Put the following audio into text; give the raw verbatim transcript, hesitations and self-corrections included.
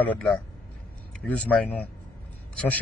Lòd la. Use my nou. Son.